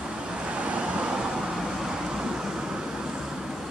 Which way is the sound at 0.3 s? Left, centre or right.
Right.